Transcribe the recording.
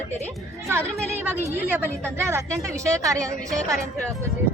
ಹೇಳ್ತೀರಿ. ಸೊ ಅದ್ರ ಮೇಲೆ ಇವಾಗ ಈ ಲೇಬಲ್ ಇತ್ತಂದ್ರೆ ಅದು ಅತ್ಯಂತ ವಿಷಯಕಾರಿ ಅಂತ ಹೇಳಕ್.